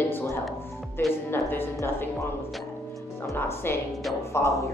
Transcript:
Mental health. There's nothing wrong with that. I'm not saying don't follow your